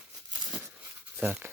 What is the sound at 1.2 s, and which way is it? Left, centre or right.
Speech, right.